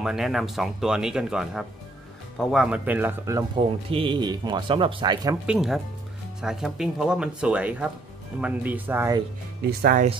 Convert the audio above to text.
มาแนะนำ2ตัวนี้กันก่อนครับ เพราะว่ามันเป็นลำโพงที่เหมาะสำหรับสายแคมปิ้งครับ สายแคมปิ้งเพราะว่ามันสวยครับ มันดีไซน์